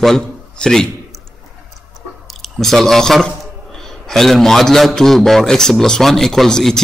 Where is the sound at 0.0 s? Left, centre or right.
Centre.